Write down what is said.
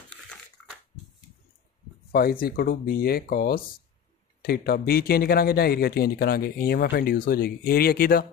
Phi is equal to BA cos theta. B change کراں گے جاں ایریا change کراں گے، EMF induce ہو جائے گی۔ ایریا کیہدا؟